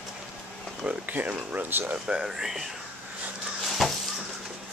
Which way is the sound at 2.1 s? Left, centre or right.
Centre.